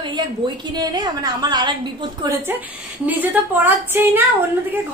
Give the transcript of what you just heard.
এই এক বই কিনে এনে মানে আমার আর এক বিপদ করেছে, নিজে তো পড়াচ্ছেই না, অন্যদিকে।